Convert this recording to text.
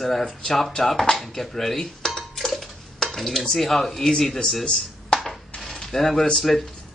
That I have chopped up and kept ready. And you can see how easy this is. Then I'm going to slit